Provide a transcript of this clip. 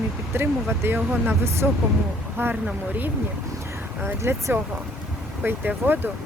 Підтримувати його на високому гарному рівні. Для цього пийте воду.